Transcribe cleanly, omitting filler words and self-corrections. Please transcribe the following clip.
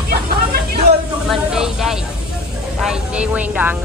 Mình đi đây. Đây, đi nguyên đoàn.